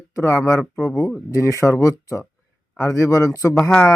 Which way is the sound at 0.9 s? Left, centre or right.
Centre.